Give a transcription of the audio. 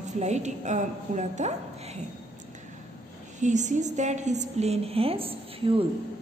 Flight उड़ाता है। He sees that his plane has fuel.